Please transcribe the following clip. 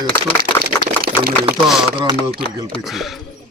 చేస్తూ నన్ను ఎంతో ఆదరాభిమానాలతో గెలిపించింది.